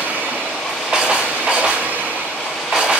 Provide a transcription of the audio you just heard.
(no speech)